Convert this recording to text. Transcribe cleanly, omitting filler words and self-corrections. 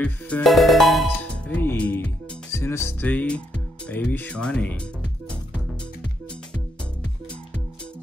Hey, Sinistea Baby Shiny.